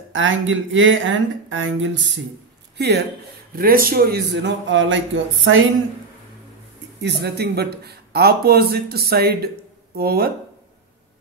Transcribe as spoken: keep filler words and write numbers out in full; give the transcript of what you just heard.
Angle A and angle C. Here ratio is you know uh, like uh, sine is nothing but opposite side over.